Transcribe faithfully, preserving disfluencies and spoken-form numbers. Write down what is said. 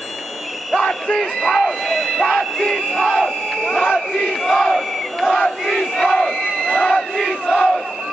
Nazis raus! Nazis raus! Nazis raus! Nazis raus! Nazis raus!